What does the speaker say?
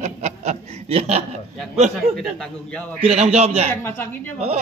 Ya. Yang masak tidak tanggung jawab. Tidak tanggung jawab ya. Yang masakinnya.